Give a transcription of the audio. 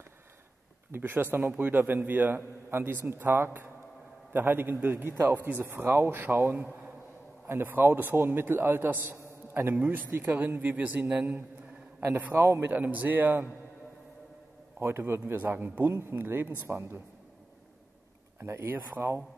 Liebe Schwestern und Brüder, wenn wir an diesem Tag der heiligen Birgitta auf diese Frau schauen, eine Frau des hohen Mittelalters, eine Mystikerin, wie wir sie nennen, eine Frau mit einem sehr, heute würden wir sagen, bunten Lebenswandel, einer Ehefrau.